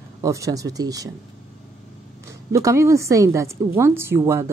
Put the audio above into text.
of Transportation. Look, I'm even saying that once you are the